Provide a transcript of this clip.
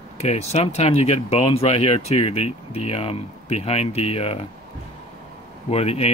Okay, sometimes you get bones right here too, the behind the where the